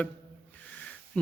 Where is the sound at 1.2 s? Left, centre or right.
Left.